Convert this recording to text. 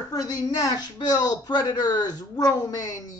For the Nashville Predators, Roman